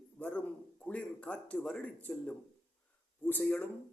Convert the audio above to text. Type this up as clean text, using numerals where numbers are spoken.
வரும் குளிர் காற்று வருடிச் செல்லும். பூசைகளும்.